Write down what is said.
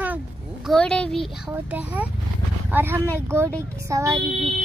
घोड़े भी होते हैं और हमें घोड़े की सवारी भी।